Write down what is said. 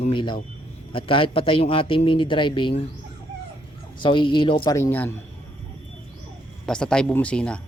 Umilaw. At kahit patay yung ating mini driving, so iilaw pa rin yan. Basta tayo bumusina.